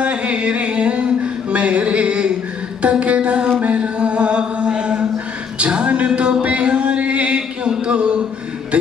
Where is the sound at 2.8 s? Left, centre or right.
Right.